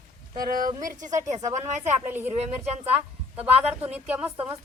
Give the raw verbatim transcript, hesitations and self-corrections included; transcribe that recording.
तर मिरचीचा ठेचा बनवायचा आहे आपल्याला हिरव्या मिरच्यांचा. तर बाजारातून इतक्या मस्त मस्त.